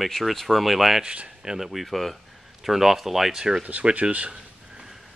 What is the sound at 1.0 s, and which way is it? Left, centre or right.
Speech, right.